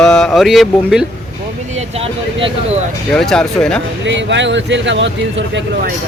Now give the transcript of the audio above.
और ये बोम्बिल? बोमिल ये 400 रुपया किलो है. ये वाला 400 है ना? नहीं भाई, होलसेल का भाव 300 रुपया किलो आएगा.